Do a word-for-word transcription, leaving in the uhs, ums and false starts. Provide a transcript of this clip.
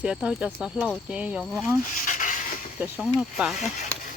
Txiav tau cov xov hlau ces yuav muab cov xyoob no pav.